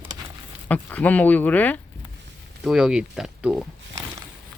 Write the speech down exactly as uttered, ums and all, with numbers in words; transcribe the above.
아, 그만 먹으려고 그래? 또 여기 있다, 또.